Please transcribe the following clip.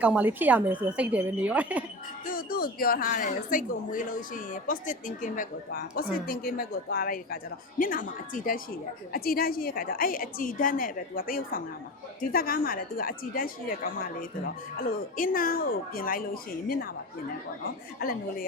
ကောင်မလေးဖြစ်ရမယ်ဆိုတော့စိတ်တယ်ပဲနေရော။ သူ့ကိုပြောထားတယ်စိတ်ကိုမွေးလို့ရှိရင် positive thinking ဘက်ကိုသွား positive thinking ဘက်ကိုသွားလိုက်တဲ့အခါကျတော့မျက်နှာမှာအကြည်ဓာတ်ရှိတယ်အကြည်ဓာတ်ရှိတဲ့အခါကျတော့အဲ့အကြည်ဓာတ်နဲ့ပဲ သူကသရုပ်ဆောင်ရမှာ။ဒီဇာတ်ကားမှာလည်း သူကအကြည်ဓာတ်ရှိတဲ့ကောင်မလေးဆိုတော့အဲ့လို inner ကိုပြင်လိုက်လို့ရှိရင်မျက်နှာပါပြင်တယ်ပေါ့နော်အဲ့လိုမျိုးလေး။